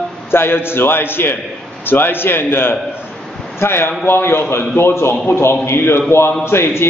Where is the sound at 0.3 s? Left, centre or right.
Left.